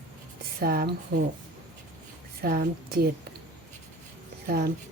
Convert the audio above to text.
36 37 3